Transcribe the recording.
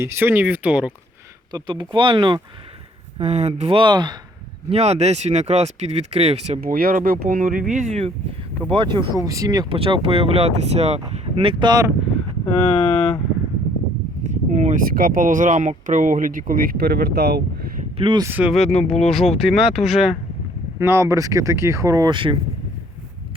Сьогодні вівторок. Тобто буквально 2 дня десь він якраз підвідкрився, бо я робив повну ревізію, то бачив, що в сім'ях почав появлятися нектар. Ось, капало з рамок при огляді, коли їх перевертав. Плюс видно було жовтий мед уже, набризки такі хороші.